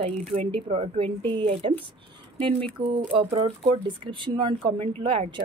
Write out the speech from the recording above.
ఈ 20 ఐటమ్స్. నేను మీకు ప్రోడక్ట్ కోడ్ డిస్క్రిప్షన్లో అండ్ కామెంట్లో యాడ్ చేస్తాను.